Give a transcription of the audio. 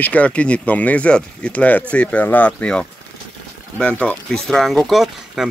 Is kell kinyitnom, nézed? Itt lehet szépen látni bent a pisztrángokat. Nem.